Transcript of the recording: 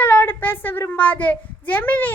பேச விரும்பாது. ஜெமினி.